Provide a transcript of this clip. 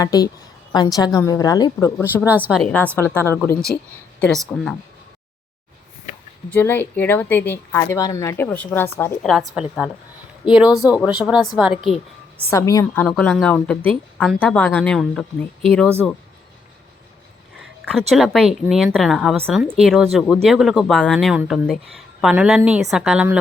నాటి పంచాంగం వివరాలు. ఇప్పుడు వృషభ రాశి వారి రాశి ఫలితాల గురించి తెలుసుకుందాం. జూలై 7వ తేదీ ఆదివారం నాటి వృషభ రాశి వారి రాశి ఫలితాలు. ఈరోజు వృషభ రాశి వారికి సమయం అనుకూలంగా ఉంటుంది. అంతా బాగానే ఉంటుంది. ఈరోజు ఖర్చులపై నియంత్రణ అవసరం. ఈరోజు ఉద్యోగులకు బాగానే ఉంటుంది. పనులన్నీ సకాలంలో.